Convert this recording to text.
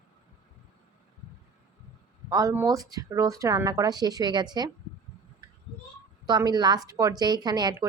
Almost roast রান্না করা শেষ হয়ে গেছে। তো আমি লাস্ট পর্যায়ে এখানে অ্যাড করে।